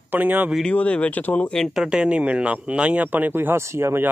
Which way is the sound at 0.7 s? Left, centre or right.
Left.